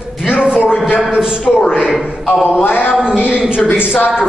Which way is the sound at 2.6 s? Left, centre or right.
Left.